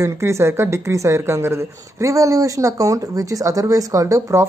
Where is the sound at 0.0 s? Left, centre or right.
Right.